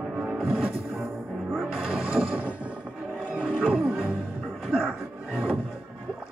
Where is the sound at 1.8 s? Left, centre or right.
Centre.